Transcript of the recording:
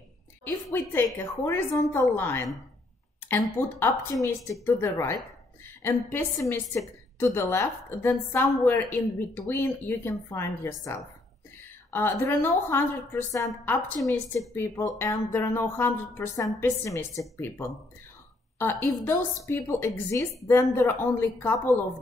If we take a horizontal line and put optimistic to the right and pessimistic to the left, then somewhere in between you can find yourself. There are no 100% optimistic people and there are no 100% pessimistic people. If those people exist, then there are only a couple of